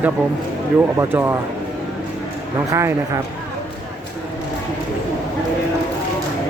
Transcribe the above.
ครับผมอยู่อบจ หนองคายนะครับ